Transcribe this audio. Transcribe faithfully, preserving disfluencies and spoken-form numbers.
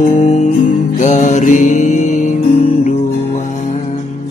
Kerinduan.